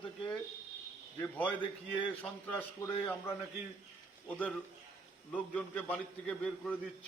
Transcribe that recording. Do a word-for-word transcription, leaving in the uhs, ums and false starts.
থেকে যে ভয় দেখিয়ে সন্ত্রাস করে আমরা নাকি ওদের লোকজনকে বাড়ির থেকে বের করে দিচ্ছি।